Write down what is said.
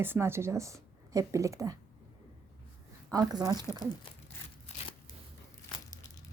Açacağız. Hep birlikte. Al kızım, aç bakalım.